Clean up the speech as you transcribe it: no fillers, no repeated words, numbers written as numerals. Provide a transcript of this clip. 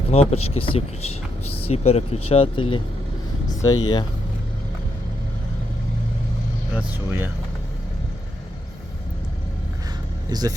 Кнопочки, всі переключателі, все є. Працює. І.